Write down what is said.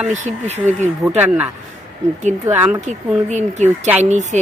আমি শিল্পী সমিতির ভোটার না, কিন্তু আমাকে কোনোদিন কেউ চাইনিজে।